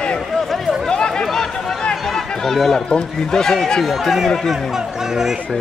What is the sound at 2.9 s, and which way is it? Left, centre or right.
Speech, centre.